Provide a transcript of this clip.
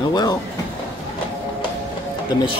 Oh well. The